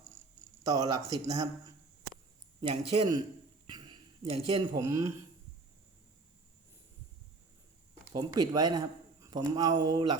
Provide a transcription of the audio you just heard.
ต่อหลักสิบนะครับ อย่างเช่นผมปิดไว้นะครับ ผมเอาหลัก